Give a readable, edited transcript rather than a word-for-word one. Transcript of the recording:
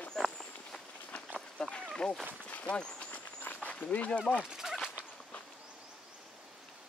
តោះបោក្រោយលវីយកបោ។